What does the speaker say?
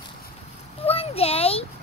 One day,